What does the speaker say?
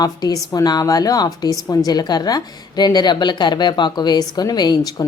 Half tea spoon ఆవాలు, half tea spoon జీలకర్ర, 2 రెబ్బల కరివేపాకు వేసుకొని వేయించుకున్నాను.